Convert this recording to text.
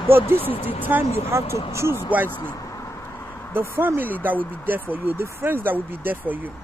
But this is the time you have to choose wisely. The family that will be there for you, the friends that will be there for you.